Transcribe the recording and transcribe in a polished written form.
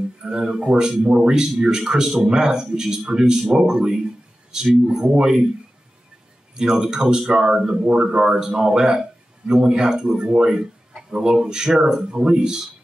And then, of course, in more recent years, crystal meth, which is produced locally, so you avoid, the Coast Guard and the border guards and all that. You only have to avoid the local sheriff and police.